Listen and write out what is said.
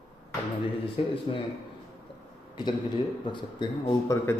अलमारी है जिसे इसमें किचन के लिए रख सकते हैं। और ऊपर का।